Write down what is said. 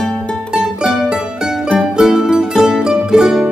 (no speech)